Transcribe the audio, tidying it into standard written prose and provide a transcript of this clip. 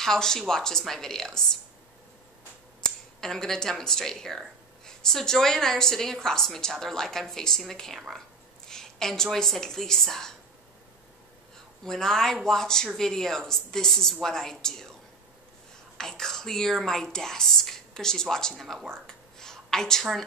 How she watches my videos. And I'm going to demonstrate here. So Joy and I are sitting across from each other like I'm facing the camera. And Joy said, "Lisa, when I watch your videos, this is what I do. I clear my desk," because she's watching them at work. "I turn